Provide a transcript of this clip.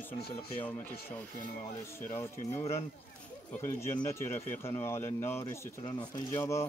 في القيامة شافعا وعلى الصراط نورا وفي الجنة رفيقا وعلى النار سترا وحجابا.